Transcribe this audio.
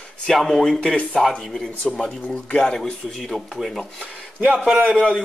siamo interessati per insomma divulgare questo sito oppure no. Andiamo a parlare però di